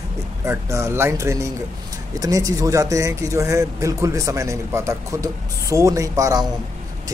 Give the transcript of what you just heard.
Line training, इतने चीज़ हो जाते हैं कि जो है बिल्कुल भी समय नहीं मिल पाता, खुद सो नहीं पा रहा हूँ।